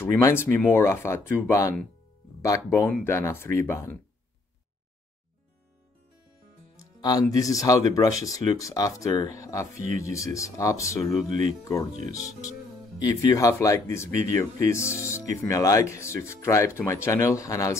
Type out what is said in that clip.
Reminds me more of a 2-band backbone than a 3-band. And this is how the brushes looks after a few uses. Absolutely gorgeous. If you have liked this video, please give me a like, subscribe to my channel, and I'll